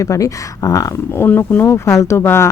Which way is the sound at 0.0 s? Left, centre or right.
Left.